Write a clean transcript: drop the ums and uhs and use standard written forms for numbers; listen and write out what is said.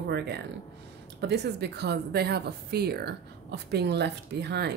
Again. But this is because they have a fear of being left behind.